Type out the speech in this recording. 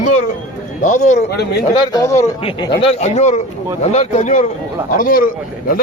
300, 400, 2400, 2500, 2500, 600.